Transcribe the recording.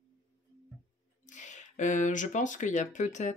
Je pense qu'il y a peut-être